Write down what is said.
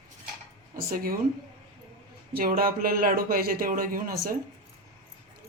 असं घेऊन जेवढा आपल्याला लाडू पाहिजे तेवढं घेऊन असं.